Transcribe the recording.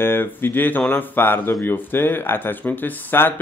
ویدیو احتمالا فردا بیفته. Attachment 100.